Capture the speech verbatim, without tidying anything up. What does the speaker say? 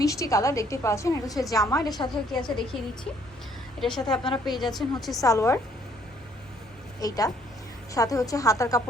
মিষ্টি কালার দেখতে পাচ্ছেন। এটা হচ্ছে জামা। এটার সাথে কি আছে দেখিয়ে দিচ্ছি। এটার সাথে আপনারা পেয়ে যাচ্ছেন হচ্ছে সালোয়ার, এইটা সাথে হচ্ছে হাতার কাপড়।